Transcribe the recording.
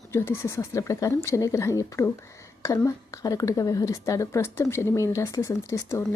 జ్యోతిష శాస్త్ర ప్రకారం శని గ్రహం ఎప్పుడు కర్మ కారకుడిగా వ్యవహరిస్తాడు. ప్రస్తుతం శని మీన రాశిలో సంచరిస్తూ ఉన్నాడు.